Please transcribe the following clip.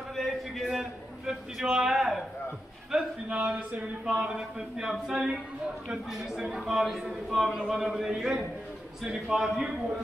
Over there together, 50 do I have? 59 to 75 and a 50 I'm selling. 50 to 75 and 75 and a 1 over there you in. 75 you bought.